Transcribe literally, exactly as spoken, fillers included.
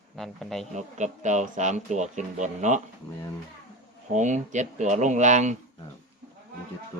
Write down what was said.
นั่นปานใด นกกับเต่าสามตัวขึ้นบนเนาะ แม่น หงส์เจ็ดตัวลงล่าง ครับมีเจ็ดตัว